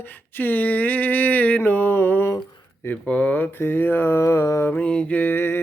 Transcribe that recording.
চিনো, এ পথে আমি যে।